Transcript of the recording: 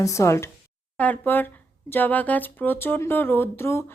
Salt. তারপর জবা গাছ প্রচণ্ড রৌদ্র।